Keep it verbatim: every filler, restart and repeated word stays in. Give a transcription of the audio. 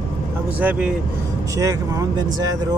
Abu Dhabi Sheikh Mohammed bin Zayed Road.